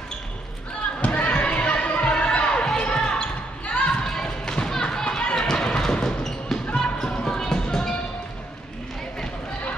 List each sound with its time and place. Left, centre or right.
1.0 s a sound: left
2.8 s basketball bounce: left
4.0 s basketball bounce: centre
6.7 s music: left